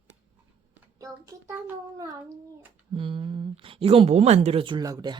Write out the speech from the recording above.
여기다 놓으면 아니에요. 이건 뭐 만들어 줄라 그래?